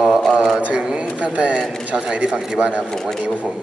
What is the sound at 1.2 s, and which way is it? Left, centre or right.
A man's voice, right.